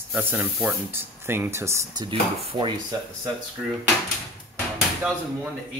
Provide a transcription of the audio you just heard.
That's an important thing to do before you set the set screw. 2001 to